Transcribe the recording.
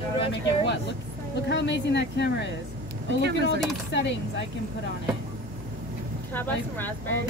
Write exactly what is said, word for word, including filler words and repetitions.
How do I make it what? Look, look how amazing that camera is. Oh, look at all these settings I can put on it. Can I buy some raspberries?